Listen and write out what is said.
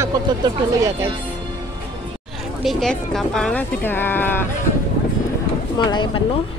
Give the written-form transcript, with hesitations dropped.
Aku tutup dulu ya guys. Ini guys, kapalnya sudah mulai penuh.